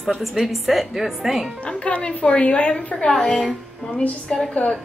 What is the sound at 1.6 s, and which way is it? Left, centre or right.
A woman's voice, left.